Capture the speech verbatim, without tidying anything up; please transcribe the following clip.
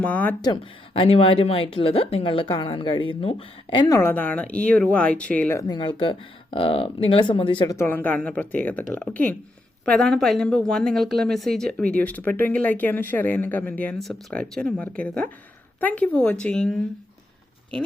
മാറ്റം അനിവാര്യമായിട്ടുള്ളത് നിങ്ങൾ കാണാൻ കഴിയുന്നു എന്നുള്ളതാണ് ഈ ഒരു ആഴ്ചയിൽ നിങ്ങൾക്ക് ആ, നിങ്ങളെ സംബന്ധിച്ചിടത്തോളം കാണുന്ന പ്രത്യേകതകൾ. ഓക്കെ, അപ്പോൾ അതാണ് pile number one നിങ്ങൾക്കുള്ള മെസ്സേജ്. വീഡിയോ ഇഷ്ടപ്പെട്ടുവെങ്കിൽ ലൈക്ക് ചെയ്യാനും ഷെയർ ചെയ്യാനും കമൻറ്റ് ചെയ്യാനും സബ്സ്ക്രൈബ് ചെയ്യാനും മറക്കരുത്. Thank you for watching.